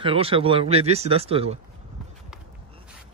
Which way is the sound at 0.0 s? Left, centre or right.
Centre.